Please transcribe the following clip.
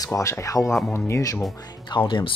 Squash a whole lot more than usual. Called them.